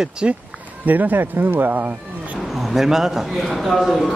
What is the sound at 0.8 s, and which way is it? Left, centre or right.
Speech, right.